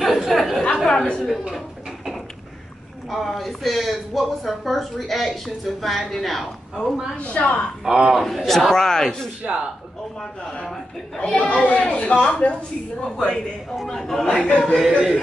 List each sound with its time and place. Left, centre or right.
0.0 s a sound: centre
0.8 s a sound: centre
3.1 s speech: centre
7.2 s a man's voice: left
7.8 s a man's voice: centre
8.1 s a man's voice: centre
11.3 s a man's voice: left; by 13.4 s centre
13.8 s speech: centre
14.2 s a man's voice: centre
14.6 s speech: centre
14.9 s speech: centre